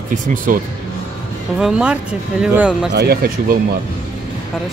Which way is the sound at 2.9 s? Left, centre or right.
Right.